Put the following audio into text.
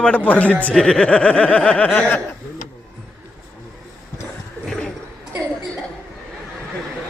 மட்டும் பிறந்துச்சு.